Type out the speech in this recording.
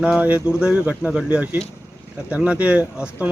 हे दुर्दैवी घटना घडली अशी का त्यांना ते अस्थमा.